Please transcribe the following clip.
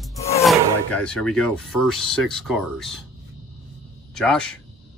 All right, guys, here we go. First six cars. Josh?